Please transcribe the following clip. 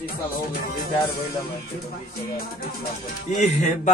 20 साल हो गए, रिटायर भइल। 20,000 20 लाख। इहे।